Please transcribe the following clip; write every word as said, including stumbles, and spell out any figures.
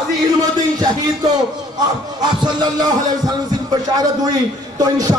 इल्मुद्दीन शहीद को आप, आप सल्लल्लाहु अलैहि वसल्लम से बशारत हुई तो इंशाअल्लाह।